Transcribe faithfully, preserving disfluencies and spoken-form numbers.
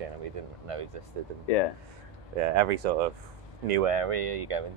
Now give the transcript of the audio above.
That we didn't know existed. And Yeah. yeah, every sort of new area you go.